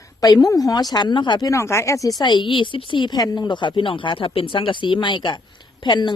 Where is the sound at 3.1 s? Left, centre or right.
Left.